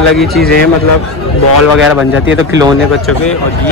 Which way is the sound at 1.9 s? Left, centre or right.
Centre.